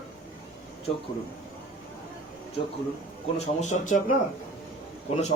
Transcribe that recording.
চোখ খুলুন, চোখ খুলুন। কোনো সমস্যা হচ্ছে আপনার? কোনো?